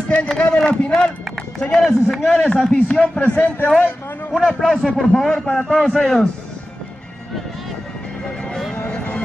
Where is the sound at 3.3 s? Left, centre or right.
Left.